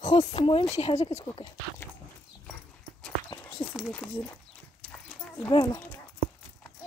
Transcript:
خص المهم شي حاجة كتكوكح. شي سيدي كتجري زبالة.